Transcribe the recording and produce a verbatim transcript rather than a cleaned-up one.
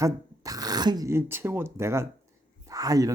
다 채워 내가 다 이런.